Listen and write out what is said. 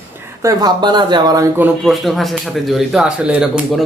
তবে ভাববা না যে আবার আমি কোনো প্রশ্ন ফাঁসের সাথে জড়িত, আসলে এরকম কোনো।